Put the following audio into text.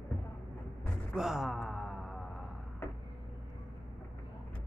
Bah.